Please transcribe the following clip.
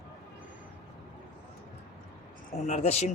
Onlar da şimdi.